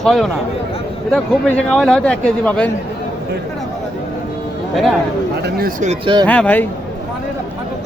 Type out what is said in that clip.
হয়ও না, এটা খুব বেশি কামাইলে হয়তো 1 কেজি পাবেন, তাই না? নিউজ করেছে। হ্যাঁ ভাই।